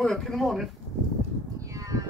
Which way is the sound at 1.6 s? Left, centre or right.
Right.